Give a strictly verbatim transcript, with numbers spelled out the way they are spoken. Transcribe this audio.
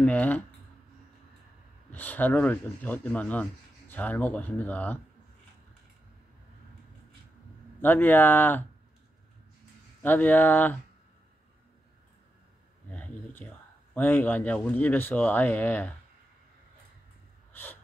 네, 사료를 좀 줬지만은 잘 먹고 있습니다. 나비야, 나비야. 예, 이렇게요. 고양이가 이제 우리 집에서 아예.